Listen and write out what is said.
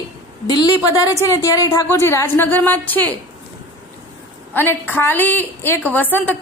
દિલ્હી પધારે છે ને ત્યારે ઠાકોરજી રાજનગરમાં જ છે અને ખાલી એક વસંત.